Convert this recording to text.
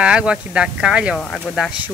A água aqui da calha, ó, água da chuva.